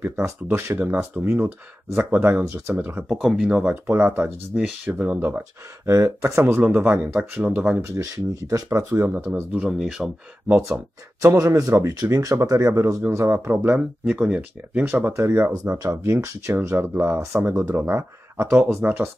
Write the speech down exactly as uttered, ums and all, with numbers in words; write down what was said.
piętnastu do siedemnastu minut, zakładając, że chcemy trochę pokombinować, polatać, wznieść się, wylądować. Tak samo z lądowaniem, tak? Przy lądowaniu przecież silniki też pracują, natomiast dużo mniejszą mocą. Co możemy zrobić? Czy większa bateria by rozwiązała problem? Niekoniecznie. Większa bateria oznacza większy ciężar dla samego drona, a to oznacza z